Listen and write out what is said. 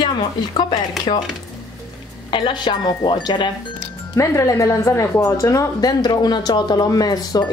Mettiamo il coperchio e lasciamo cuocere. Mentre le melanzane cuociono, dentro una ciotola ho messo